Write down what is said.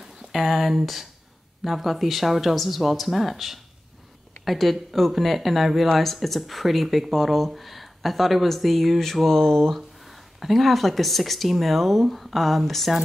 And now I've got these shower gels as well to match. I did open it and I realized it's a pretty big bottle. I thought it was the usual, I think I have like the 60 ml, the